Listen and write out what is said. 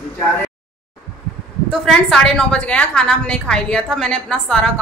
तो फ्रेंड्स 9:30 बज गए हैं, खाना हमने खा लिया था। मैंने अपना सारा